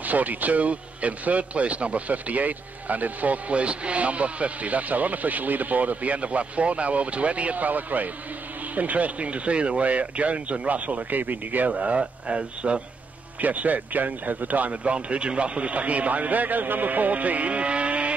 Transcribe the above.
42, in third place number 58, and in fourth place number 50. That's our unofficial leaderboard at the end of lap 4. Now over to Eddie at Ballacraine. Interesting to see the way Jones and Russell are keeping together. As Jeff said, Jones has the time advantage and Russell is tucking in behind. There goes number 14.